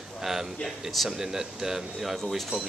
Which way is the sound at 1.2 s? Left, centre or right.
Centre.